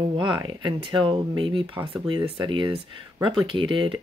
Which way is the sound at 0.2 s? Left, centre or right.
Centre.